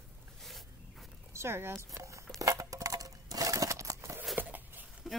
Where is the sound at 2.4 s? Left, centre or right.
Right.